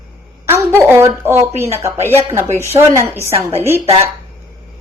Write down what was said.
Ang buod o pinakapayak na bersyon ng isang balita.